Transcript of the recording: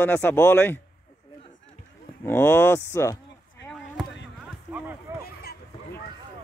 Nessa bola, hein? Nossa!